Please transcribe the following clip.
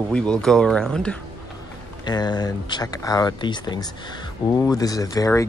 We will go around and check out these things. Ooh, this is a very